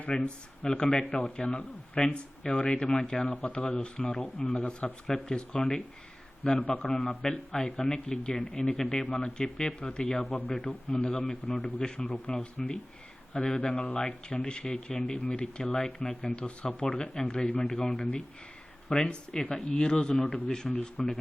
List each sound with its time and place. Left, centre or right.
0.0 s speech: left
4.5 s speech: left
5.0 s speech: centre
6.8 s speech: centre
8.6 s speech: centre
11.1 s speech: centre
12.1 s speech: left
17.7 s speech: centre